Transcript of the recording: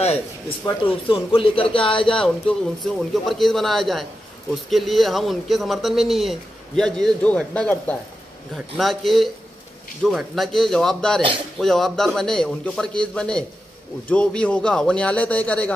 है, स्पष्ट रूप से उनको लेकर के आया जाए, उनके ऊपर केस बनाया जाए। उसके लिए हम उनके समर्थन में नहीं है। या जो घटना करता है, घटना के जवाबदार है वो जवाबदार बने, उनके ऊपर केस बने, जो भी होगा वो न्यायालय तय करेगा।